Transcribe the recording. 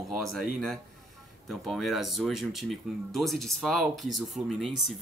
Honrosa aí, né? Então, Palmeiras hoje um time com 12 desfalques, o Fluminense